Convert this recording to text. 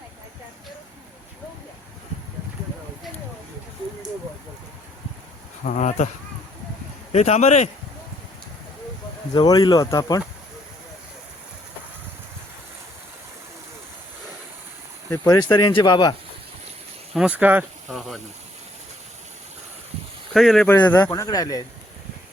हां, आता हे थांबा रे, जवळ इलो आता आपण. हे परेश तारी यांचे बाबा, नमस्कार. हो. काय गेले परेश आता? कोणाकडे आले?